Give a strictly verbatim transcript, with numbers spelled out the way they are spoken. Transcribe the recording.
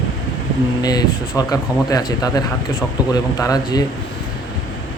সরকার ক্ষমতায় আছে তাদের হাতকে শক্ত করে এবং তারা যে।